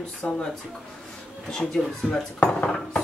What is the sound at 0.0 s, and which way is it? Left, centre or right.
Speech, centre.